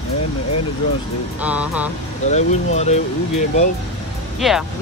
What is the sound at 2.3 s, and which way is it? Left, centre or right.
Speech, left.